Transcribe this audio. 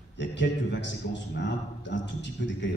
Il y a quelques vagues séquences où on a un tout petit peu décalé.